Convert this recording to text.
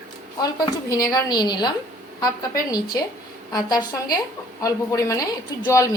অল্প একটু ভিনেগার নিয়ে নিলাম, হাফ কাপের নিচে, আর তার সঙ্গে অল্প পরিমাণে একটু জল।